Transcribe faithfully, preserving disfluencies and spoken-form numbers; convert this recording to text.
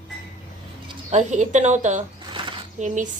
अ, हे तर नव्हतं, हे मिस.